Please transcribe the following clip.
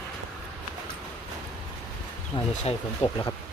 น่าจะใช่ฝนตกแล้วครับ